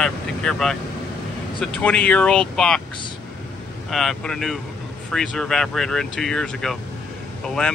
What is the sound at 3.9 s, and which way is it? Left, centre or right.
Speech, centre.